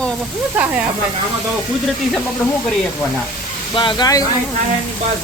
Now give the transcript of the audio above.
શું થાય આપણે? આમાં તો કુદરતી છે, આપણે શું કરી શકવાના? ગાય. કાંઈ થાય નહીં, બસ.